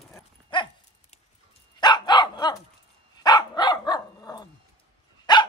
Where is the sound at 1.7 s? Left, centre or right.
Centre.